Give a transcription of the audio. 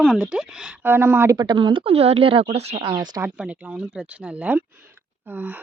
வந்துட்டு நம்ம ஆடிப்பட்டம் வந்து கொஞ்சம் ஏர்லியராக கூட ஸ்டார்ட் பண்ணிக்கலாம், ஒன்றும் பிரச்சனை இல்லை.